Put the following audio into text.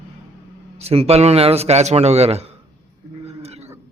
Simple ಯಾರೋ scratch ಮಾಡಿ ಹೋಗ್ಯಾರ.